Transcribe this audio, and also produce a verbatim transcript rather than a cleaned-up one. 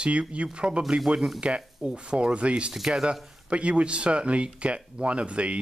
So you, you probably wouldn't get all four of these together, but you would certainly get one of these.